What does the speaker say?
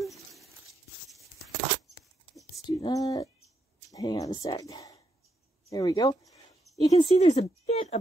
Let's do that. Hang on a sec. There we go. You can see there's a bit of